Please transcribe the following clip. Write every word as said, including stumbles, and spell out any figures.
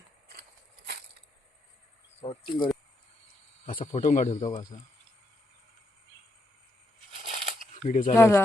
Sorting करू. असा photo काढू शकतो का असा? व्हिडिओ चालू.